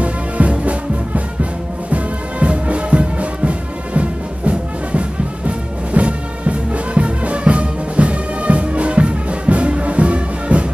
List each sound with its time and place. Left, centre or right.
0.0 s music: right